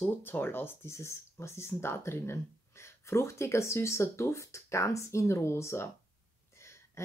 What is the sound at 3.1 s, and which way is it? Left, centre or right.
Speech, left.